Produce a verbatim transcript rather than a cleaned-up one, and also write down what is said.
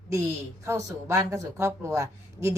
ดีเข้าสู่บ้านเข้าสู่ครอบครัวยินดี